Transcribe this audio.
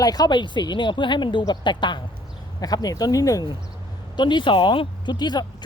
อะไรเข้าไปอีกสีหนึ่งเพื่อให้มันดูแบบแตกต่าง นะครับนี่ต้นที่ 1ต้นที่ 2ชุดที่